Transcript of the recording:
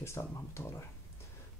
Kristall man betalar.